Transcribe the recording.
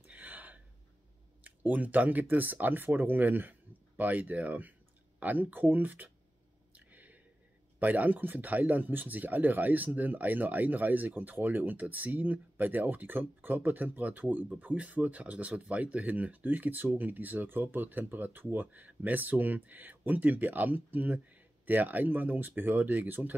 Und dann gibt es Anforderungen bei der Ankunft. Bei der Ankunft in Thailand müssen sich alle Reisenden einer Einreisekontrolle unterziehen, bei der auch die Körpertemperatur überprüft wird. Also das wird weiterhin durchgezogen mit dieser Körpertemperaturmessung und dem Beamten der Einwanderungsbehörde.